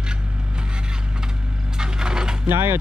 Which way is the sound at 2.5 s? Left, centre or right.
Right.